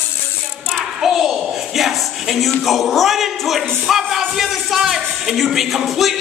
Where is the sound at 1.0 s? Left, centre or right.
Centre.